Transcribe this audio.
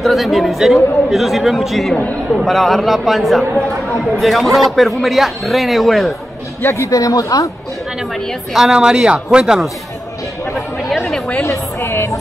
En bien, en serio, eso sirve muchísimo para bajar la panza. Llegamos a la perfumería Renewell y aquí tenemos a Ana María. Ana María, cuéntanos. La perfumería Renewell es,